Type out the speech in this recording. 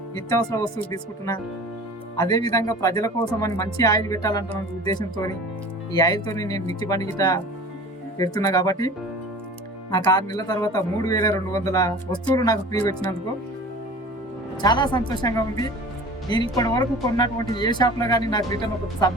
నిత్యావసర వస్తువులు తీసుకుంటున్నా. అదేవిధంగా ప్రజల కోసం అని మంచి ఆయిల్ పెట్టాలంటున్న ఉద్దేశంతో ఈ ఆయిల్తో నేను మిర్చి బండి గిట్ట పెడుతున్నా. కాబట్టి నాకు 6 నెలల తర్వాత 3200 వస్తువులు నాకు ఫ్రీగా వచ్చినందుకు చాలా సంతోషంగా ఉంది. నేను ఇప్పటి వరకు కొన్నటువంటి ఏ షాప్లో కానీ నాకు రిటర్న్ ఒక